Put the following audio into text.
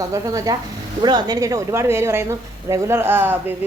സന്തോഷം എന്ന് വെച്ചാൽ ഇവിടെ വന്നതിന് ശേഷം ഒരുപാട് പേര് പറയുന്നു റെഗുലർ.